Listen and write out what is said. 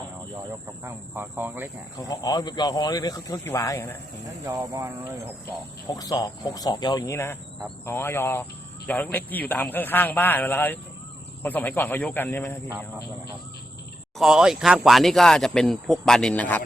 ยอยกกับข้างคอคลองเล็กอ่ะ เขาอ๋อยอคอเล็กๆเขากี่วาอย่างนั้นนะ นั่นยอประมาณ6 ศอก 6 ศอก6 ศอกยออย่างนี้นะ ครับ อ๋อยอเล็กๆที่อยู่ตามข้างๆบ้านเวลาคนสมัยก่อนเขายกกันใช่ไหมครับพี่ ครับครับครับ อ๋อข้างขวานี่ก็จะเป็นพวกปลานิลนะครับ